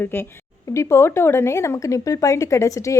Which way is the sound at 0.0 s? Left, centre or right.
Left.